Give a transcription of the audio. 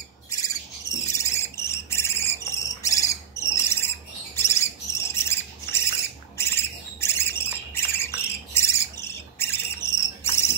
(no speech)